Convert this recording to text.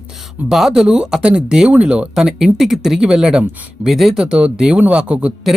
బాధలు అతని దేవునిలో తన ఇంటికి తిరిగి వెళ్ళడం, విధేయతతో దేవుని వాక్కుకు.